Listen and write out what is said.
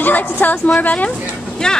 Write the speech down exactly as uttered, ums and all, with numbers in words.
Would you like to tell us more about him? Yeah.